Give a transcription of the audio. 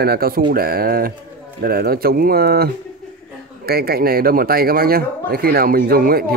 Này là cao su để nó chống cái cạnh này đâm vào tay các bác nhé. Đấy, khi nào mình dùng ấy thì.